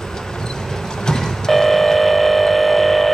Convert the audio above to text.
(no speech)